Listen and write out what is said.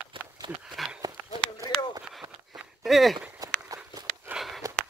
Soy un río. Sí.